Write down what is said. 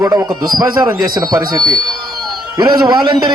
కూడా ఒక దుష్ప్రచారం చేసిన పరిస్థితి. ఈరోజు వాలంటీర్.